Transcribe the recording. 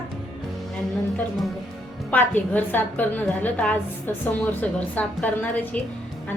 आणि नंतर मग पाहते, घर साफ करणं झालं तर आज तर समोरचं घर साफ करणारच आहे. आणि.